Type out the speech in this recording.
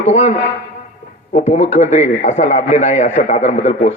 उपमुख्यमंत्री असा लाभले नाही असं दादांबद्दल पोस्ट.